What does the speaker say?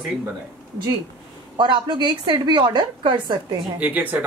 बनाए। जी, और आप लोग एक सेट भी ऑर्डर कर सकते हैं। एक एक सेट।